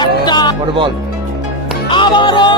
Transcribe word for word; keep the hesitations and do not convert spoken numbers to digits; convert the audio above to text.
পরে বল। আবারও।